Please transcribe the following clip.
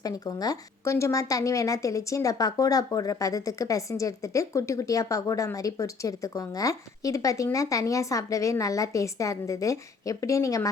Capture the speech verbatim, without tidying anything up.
பண்ணிக்கோங்க. கொஞ்சமாக தண்ணி வேணால் தெளித்து இந்த பக்கோடா போடுற பதத்துக்கு பிசைஞ்சு எடுத்துகிட்டு குட்டி குட்டியாக பக்கோடா மாதிரி பொரிச்சு எடுத்துக்கோங்க. இது பார்த்திங்கன்னா தனியாக சாப்பிடவே நல்லா டேஸ்ட்டாக இருந்தது. எப்படியும் நீங்கள்.